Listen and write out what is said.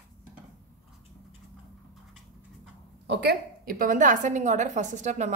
Okay, இப்போ வந்து ascending order first step நம்ம.